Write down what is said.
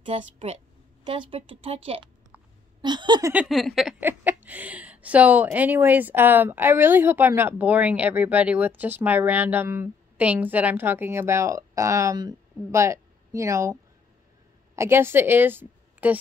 Desperate. Desperate to touch it. So anyways, I really hope I'm not boring everybody with just my random things that I'm talking about. But, you know, I guess it is this.